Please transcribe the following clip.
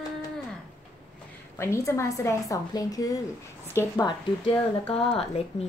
วันนี้จะมาแสดง 2 เพลงคือ Skateboard Doodle แล้วก็ Let Me